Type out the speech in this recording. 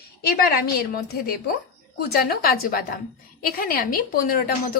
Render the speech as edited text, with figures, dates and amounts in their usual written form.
এবার আমি এর মধ্যে দেব কুচানো কাজু বাদাম। এখানে আমি 15টা মতো।